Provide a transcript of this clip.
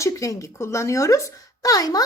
Açık rengi kullanıyoruz. Daima.